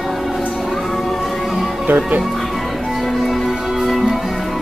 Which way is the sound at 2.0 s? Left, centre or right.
Right.